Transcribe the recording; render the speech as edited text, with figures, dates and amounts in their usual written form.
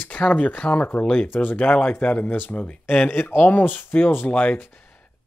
Kind of your comic relief. There's a guy like that in this movie. And it almost feels like